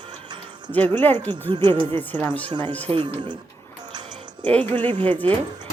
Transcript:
যেগুলি আর কি ঘি দিয়ে ভেজেছিলাম সিমাই, সেইগুলি। এইগুলি ভেজে।